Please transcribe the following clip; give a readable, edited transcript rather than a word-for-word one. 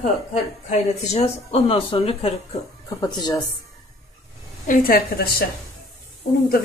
Kaynatacağız. Ondan sonra kapatacağız. Evet arkadaşlar. Unumu da